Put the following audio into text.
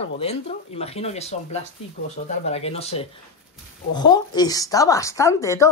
Algo dentro, imagino que son plásticos o tal, para que no se... ¡Ojo! Está bastante top.